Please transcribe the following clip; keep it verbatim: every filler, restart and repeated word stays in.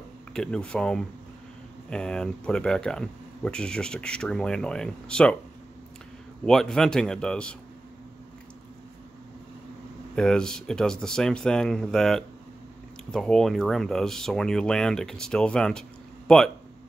get new foam, and put it back on, which is just extremely annoying. So what venting it does is it does the same thing that the hole in your rim does. So when you land, it can still vent, but